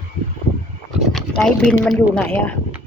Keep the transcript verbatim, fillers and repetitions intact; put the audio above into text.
ไหนบิลมันอยู่ไหนอะ